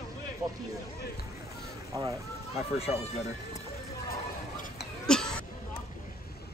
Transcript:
Fuck you. Alright. My first shot was better.